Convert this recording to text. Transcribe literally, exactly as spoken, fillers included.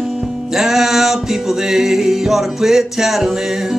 Now people, they ought to quit tattling.